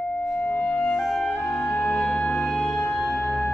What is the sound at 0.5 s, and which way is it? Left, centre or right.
Music, centre.